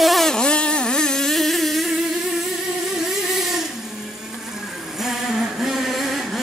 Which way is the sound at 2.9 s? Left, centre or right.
Centre.